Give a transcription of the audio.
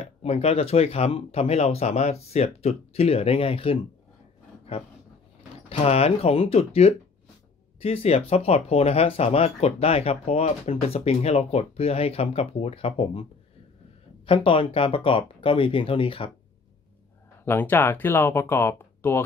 มันก็จะช่วยค้ำทำให้เราสามารถเสียบจุดที่เหลือได้ง่ายขึ้น ครับ ฐานของจุดยึด ที่เสียบ support pole นะฮะสามารถกดได้ครับ เพราะว่ามันเป็นสปริงให้เรากดเพื่อให้ค้ำกับ hood ครับผม ขั้นตอนการประกอบก็มีเพียงเท่านี้ครับ หลังจากที่เราประกอบตัว